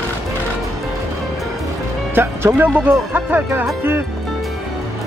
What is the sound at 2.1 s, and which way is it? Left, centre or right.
Speech, right.